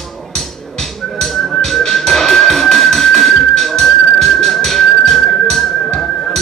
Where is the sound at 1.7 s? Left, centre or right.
Centre.